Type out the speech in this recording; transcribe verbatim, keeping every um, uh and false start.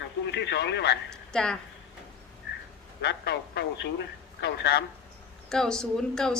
กลุ่มที่สองนี่หว่า จ้า หลักเก้าเก้าศูนย์เก้าสาม เก้าศูนย์เก้า